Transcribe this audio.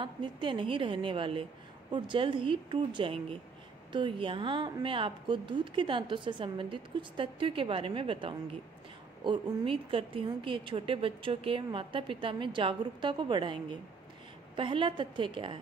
नित्य नहीं रहने वाले और जल्द ही टूट जाएंगे। तो यहाँ मैं आपको दूध के दांतों से संबंधित कुछ तथ्यों के बारे में बताऊंगी और उम्मीद करती हूँ कि ये छोटे बच्चों के माता पिता में जागरूकता को बढ़ाएंगे। पहला तथ्य क्या है?